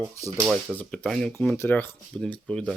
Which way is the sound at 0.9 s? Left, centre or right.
Centre.